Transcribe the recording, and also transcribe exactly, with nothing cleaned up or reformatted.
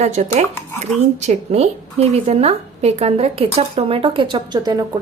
ಜೊತೆ ಗ್ರೀನ್ ಚಟ್ನಿ. ನೀವು ಇದನ್ನು ಬೇಕಂದರೆ ketchup, tomato ketchup ಜೊತೆನೂ ಕೂಡ.